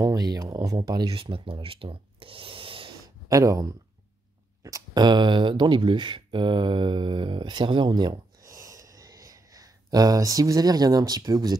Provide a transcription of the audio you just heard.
Et on va en parler juste maintenant, là, justement. Alors, dans les bleus, Ferveur au néant. Si vous avez regardé un petit peu, que vous êtes